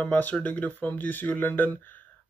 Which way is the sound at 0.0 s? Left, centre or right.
Centre.